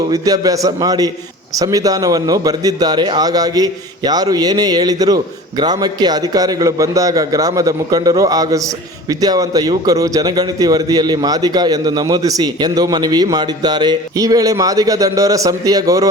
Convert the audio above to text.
ವಿದ್ಯಾಭ್ಯಾಸ ಮಾಡಿ ಸಂವಿಧಾನವನ್ನು ಬರೆದಿದ್ದಾರೆ. ಹಾಗಾಗಿ ಯಾರು ಏನೇ ಹೇಳಿದರೂ ಗ್ರಾಮಕ್ಕೆ ಅಧಿಕಾರಿಗಳು ಬಂದಾಗ ಗ್ರಾಮದ ಮುಖಂಡರು ಹಾಗೂ ವಿದ್ಯಾವಂತ ಯುವಕರು ಜನಗಣತಿ ವರದಿಯಲ್ಲಿ ಮಾದಿಗ ಎಂದು ನಮೂದಿಸಿ ಎಂದು ಮನವಿ ಮಾಡಿದ್ದಾರೆ. ಈ ವೇಳೆ ಮಾದಿಗ ದಂಡೋರ ಸಮಿತಿಯ ಗೌರವ.